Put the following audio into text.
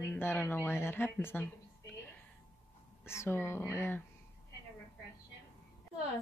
I don't know why that happens now. So yeah.